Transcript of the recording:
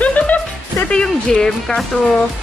So, ito yung gym. Kaso,